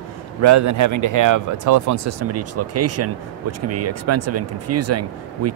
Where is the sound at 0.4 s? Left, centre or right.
Right.